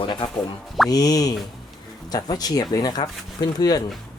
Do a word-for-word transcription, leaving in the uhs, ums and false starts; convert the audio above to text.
นะครับผมนี่ จัดว่าเฉียบเลยนะครับ เพื่อนๆ